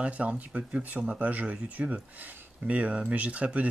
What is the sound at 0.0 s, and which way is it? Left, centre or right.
Speech, right.